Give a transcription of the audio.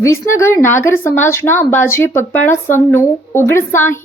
વિસનગર નાગર સમાજના અંબાજી પગપાળા સંઘનું 59.